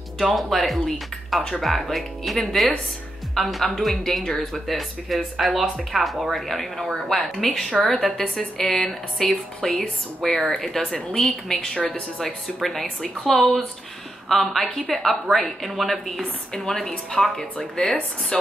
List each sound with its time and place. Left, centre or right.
0.2 s speech: centre
4.7 s a woman's voice: centre; by 11.9 s left
12.5 s speech: centre
16.2 s a woman's voice: centre